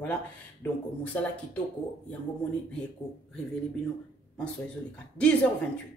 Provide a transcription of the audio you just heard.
Voilà, donc mosala kitoko yango moni naye korévéler bino manso ezoleka 10h28.